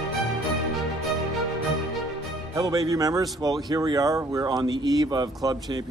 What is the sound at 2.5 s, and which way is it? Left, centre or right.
Speech, centre.